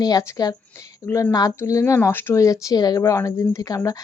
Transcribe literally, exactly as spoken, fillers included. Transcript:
নেই আজকে আর এগুলো না তুললে না নষ্ট হয়ে যাচ্ছে। এর আগেরবার অনেক দিন থেকে আমরা।